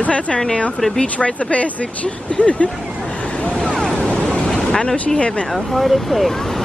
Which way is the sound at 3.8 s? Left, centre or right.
Centre.